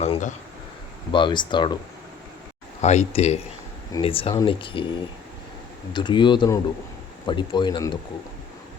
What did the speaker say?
భావిస్తాడు. అయితే నిజానికి దుర్యోధనుడు పడిపోయినందుకు.